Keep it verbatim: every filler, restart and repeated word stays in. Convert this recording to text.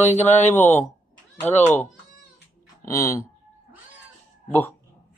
Yung kanali mo. Aro. Hmm. Boh.